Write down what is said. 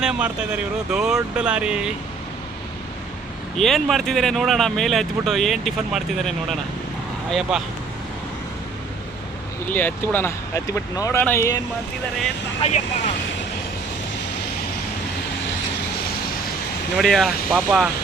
ಮಾಡ್ತಾ ಇದ್ದಾರೆ ಇವರು. ದೊಡ್ಡ ಲಾರಿ. ಏನು ಮಾಡ್ತಿದ್ದಾರೆ ನೋಡೋಣ. ಮೇಲೆ ಹತ್ಬಿಟ್ಟು ಏನು ಟಿಫನ್ ಮಾಡ್ತಿದ್ದಾರೆ ನೋಡೋಣ. ಅಯ್ಯಪ್ಪ, ಇಲ್ಲಿ ಹತ್ತಿ ಬಿಡೋಣ. ಹತ್ತಿಬಿಟ್ಟು ನೋಡೋಣ ಏನು ಮಾಡ್ತಿದ್ದಾರೆ ಅಂತ. ಅಯ್ಯಪ್ಪ, ನೋಡಿಯ ಪಾಪ.